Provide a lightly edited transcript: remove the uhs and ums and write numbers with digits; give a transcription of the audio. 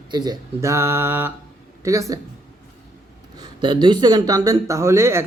এই যে দা, ঠিক আছে? তো 2 সেকেন্ড টানবেন, তাহলে এক।